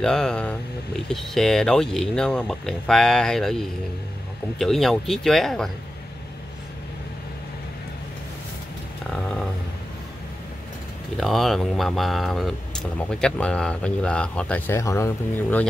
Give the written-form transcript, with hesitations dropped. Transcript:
Đó, bị cái xe đối diện nó bật đèn pha hay là cái gì, họ cũng chửi nhau chí chóe các bạn. Thì đó là mà là một cái cách mà coi như là họ tài xế họ nói.